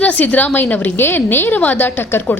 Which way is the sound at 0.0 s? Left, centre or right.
Left.